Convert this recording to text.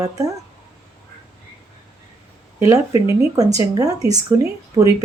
తర్వాత ఇలా పిండిని కొంచెంగా తీసుకుని పూరి.